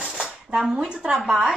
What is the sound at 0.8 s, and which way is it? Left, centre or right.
Speech, right.